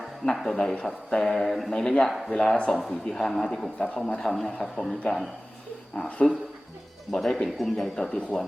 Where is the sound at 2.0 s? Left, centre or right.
Centre.